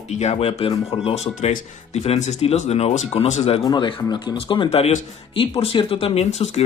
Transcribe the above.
Y ya voy a pedir a lo mejor dos o tres diferentes estilos. De nuevo, si conoces de alguno, déjamelo aquí en los comentarios. Y por cierto, también suscríbete.